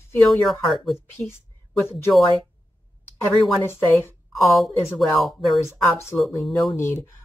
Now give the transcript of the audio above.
Fill your heart with peace, with joy. Everyone is safe. All is well. There is absolutely no need.